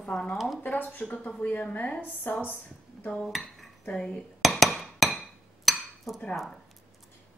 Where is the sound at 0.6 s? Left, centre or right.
Left.